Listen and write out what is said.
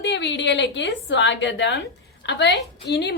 പുതിയ വീഡിയോയിലേക്ക് സ്വാഗതം. അപ്പൊ ഇനി